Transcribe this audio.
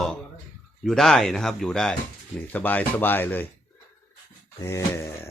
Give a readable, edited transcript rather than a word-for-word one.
อยู่ได้นะครับ อยู่ได้นี่สบายสบายเลย